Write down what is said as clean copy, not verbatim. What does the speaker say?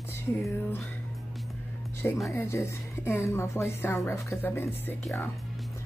To shape my edges, and my voice sound rough because I've been sick, y'all.